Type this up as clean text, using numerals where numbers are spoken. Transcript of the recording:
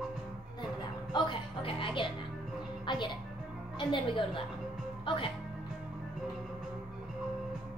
Then to that one. Okay, I get it now. I get it. And then we go to that one. Okay.